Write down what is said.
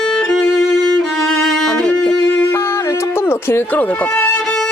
아니면 이렇게 빠를 조금 더 길게 끌어낼 것 같아요.